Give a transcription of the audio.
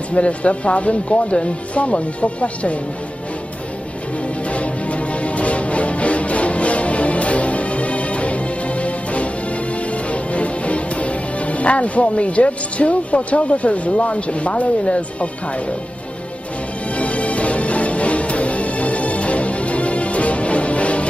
Minister Pravin Gordhan summoned for questioning. And from Egypt, two photographers launch Ballerinas of Cairo.